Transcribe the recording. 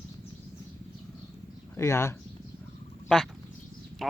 อีหยัง ไป